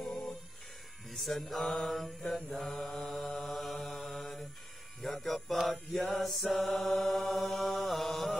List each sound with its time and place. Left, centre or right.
0.0 s music: centre
1.1 s mantra: centre
5.0 s music: centre
5.9 s mantra: centre